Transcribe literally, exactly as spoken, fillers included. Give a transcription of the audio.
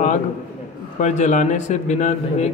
आग पर जलाने से बिना धुएं।